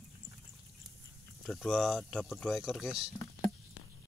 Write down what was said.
Udah dapat dua ekor guys.